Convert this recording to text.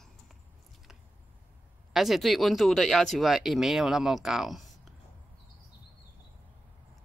而且对温度的要求啊也没有那么高。